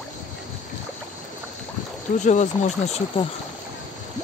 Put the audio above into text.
Тоже, возможно, что-то.